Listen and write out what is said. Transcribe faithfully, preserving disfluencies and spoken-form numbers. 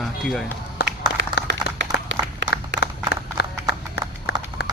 হ্যাঁ, ঠিক আছে।